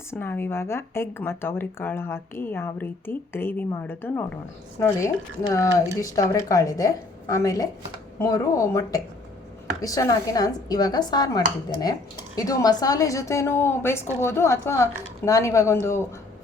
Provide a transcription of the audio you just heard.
ನಾವಿವಾಗ ಎಗ್ ಮತ್ತು ಅವರೆಕಾಳು ಹಾಕಿ ಯಾವ ರೀತಿ ಗ್ರೇವಿ ಮಾಡೋದು ನೋಡೋಣ. ನೋಡಿ, ಇದಿಷ್ಟು ಅವರೆಕಾಳಿದೆ, ಆಮೇಲೆ 3 ಮೊಟ್ಟೆ, ಇಷ್ಟನ್ನು ಹಾಕಿ ನಾನು ಇವಾಗ ಸಾರು ಮಾಡ್ತಿದ್ದೇನೆ. ಇದು ಮಸಾಲೆ ಜೊತೆನೂ ಬೇಯಿಸ್ಕೋಬೋದು, ಅಥವಾ ನಾನಿವಾಗ ಒಂದು